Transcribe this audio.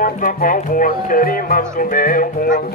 Mustafa huwa, Karima Mtume huwa.